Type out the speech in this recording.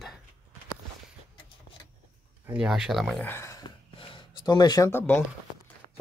Ele acha ela amanhã. Estou mexendo, tá bom.